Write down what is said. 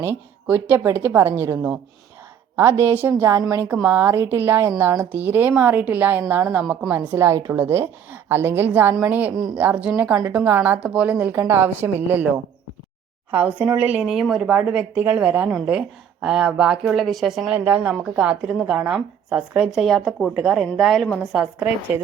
കുറ്റപ്പെടുത്തി പറഞ്ഞിരുന്നു. ആ ദേഷ്യം ജാൻമണിക്ക് മാറിയിട്ടില്ല എന്നാണ്, തീരെ മാറിയിട്ടില്ല എന്നാണ് നമുക്ക് മനസ്സിലായിട്ടുള്ളത്. അല്ലെങ്കിൽ ജാൻമണി അർജുനെ കണ്ടിട്ടും കാണാത്ത പോലെ നിൽക്കേണ്ട ആവശ്യമില്ലല്ലോ. ഹൗസിനുള്ളിൽ ഇനിയും ഒരുപാട് വ്യക്തികൾ വരാനുണ്ട്. ബാക്കിയുള്ള വിശേഷങ്ങൾ എന്തായാലും നമുക്ക് കാത്തിരുന്ന് കാണാം. സബ്സ്ക്രൈബ് ചെയ്യാത്ത കൂട്ടുകാർ എന്തായാലും ഒന്ന് സബ്സ്ക്രൈബ് ചെയ്ത്.